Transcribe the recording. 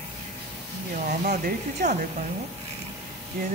아마 내일 주지 않을까요? 얘는.